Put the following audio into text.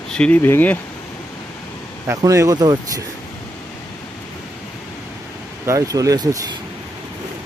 সিঁড়ি ভেঙে এখনও এগোতে হচ্ছে, প্রায় চলে এসেছি।